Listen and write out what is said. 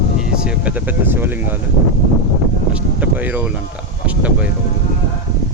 ఈ పెద్ద పెద్ద శివలింగాలు అష్టభైరవులు అంట, అష్టభైరవులు.